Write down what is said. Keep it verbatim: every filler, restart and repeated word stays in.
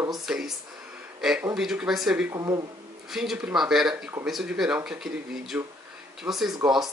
Vocês é um vídeo que vai servir como fim de primavera e começo de verão, que é aquele vídeo que vocês gostam.